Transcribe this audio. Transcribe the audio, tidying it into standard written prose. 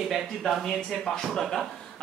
এই ব্যাগটির দাম নিয়েছে 500 টাকা।